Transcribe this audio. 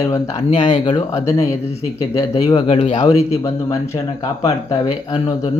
ಇರುವಂಥ ಅನ್ಯಾಯಗಳು, ಅದನ್ನು ಎದುರಿಸಲಿಕ್ಕೆ ದೈವಗಳು ಯಾವ ರೀತಿ ಬಂದು ಮನುಷ್ಯನ ಕಾಪಾಡ್ತವೆ ಅನ್ನೋದನ್ನು.